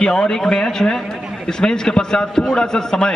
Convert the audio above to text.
और एक मैच है, इस मैच के पश्चात थोड़ा सा समय।